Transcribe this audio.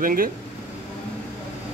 देंगे।